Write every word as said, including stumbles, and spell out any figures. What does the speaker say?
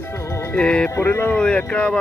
Eh, por el lado de acá.